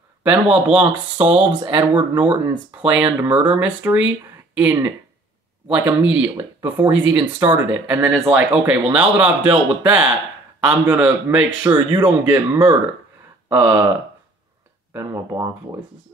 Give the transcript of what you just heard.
Benoit Blanc solves Edward Norton's planned murder mystery in, like, immediately, before he's even started it, and then is like, okay, well, now that I've dealt with that, I'm gonna make sure you don't get murdered. Benoit Blanc voices.